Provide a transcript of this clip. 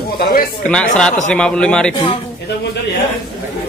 Kena 155.000. Itu mundur ya.